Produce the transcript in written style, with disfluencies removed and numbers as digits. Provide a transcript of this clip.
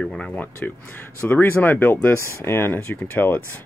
When I want to. So the reason I built this, and as you can tell it's